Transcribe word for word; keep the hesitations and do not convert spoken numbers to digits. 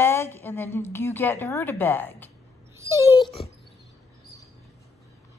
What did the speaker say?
And then you get her to beg.